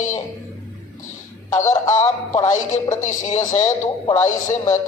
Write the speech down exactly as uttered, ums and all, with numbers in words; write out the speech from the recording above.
है। अगर आप पढ़ाई के प्रति सीरियस हैं तो पढ़ाई से महत्व।